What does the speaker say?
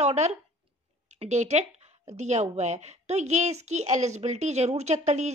Order dated दिया हुआ है। तो ये इसकी एलिजिबिलिटी ज़रूर चेक कर।